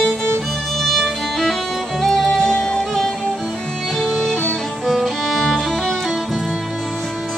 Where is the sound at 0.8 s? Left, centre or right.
Centre.